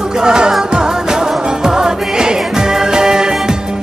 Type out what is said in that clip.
Kamala.